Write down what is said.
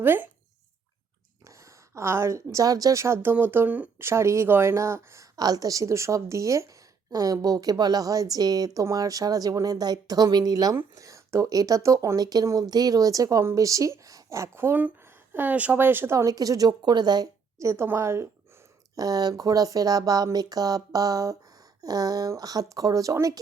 আর যার যার সাধ্য মতন শাড়ি, গয়না, আলতা সিঁদুর সব দিয়ে বউকে বলা হয় যে তোমার সারা জীবনের দায়িত্ব আমি নিলাম। তো এটা তো অনেকের মধ্যেই রয়েছে কম বেশি। এখন সবাই এর সাথে অনেক কিছু যোগ করে দেয় যে তোমার ঘোরাফেরা বা মেকআপ বা হাত খরচ অনেক।